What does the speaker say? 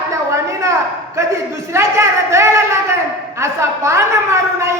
आपल्या वाणीनं कधी दुसऱ्याच्या हृदयाला लागन असा बाण मारू नाही.